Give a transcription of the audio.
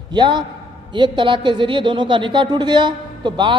या एक तलाक के ज़रिए दोनों का निकाह टूट गया तो बाद।